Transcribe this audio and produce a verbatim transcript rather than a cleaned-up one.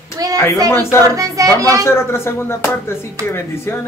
Cuídense Ahí vamos a y estar, vamos a pórtense bien. hacer otra segunda parte, así que bendiciones.